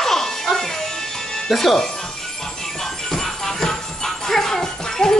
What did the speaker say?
Okay. Let's go.